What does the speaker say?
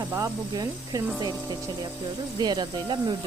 Merhaba, bugün kırmızı erik reçeli yapıyoruz. Diğer adıyla mürdüm.